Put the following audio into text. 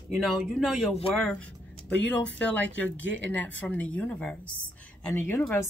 You know your worth, but you don't feel like you're getting that from the universe. And the universe